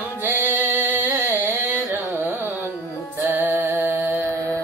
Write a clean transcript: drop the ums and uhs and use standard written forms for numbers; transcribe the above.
सम्झेरन्छ।